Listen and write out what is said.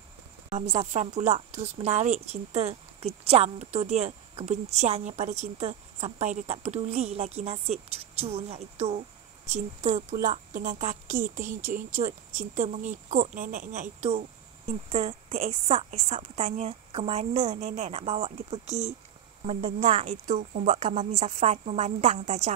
Mami Zafran pula terus menarik Cinta. Kejam betul dia. Kebenciannya pada Cinta sampai dia tak peduli lagi nasib cucunya itu. Cinta pula dengan kaki terhincut-hincut, Cinta mengikut neneknya itu. Cinta teresak-esak bertanya ke mana nenek nak bawa dia pergi. Mendengar itu membuatkan Mami Zafran memandang tajam.